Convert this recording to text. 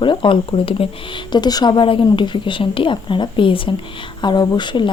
করে অল করে দেবেন, যাতে সবার আগে নোটিফিকেশানটি আপনারা পেয়ে যান। আর অবশ্যই।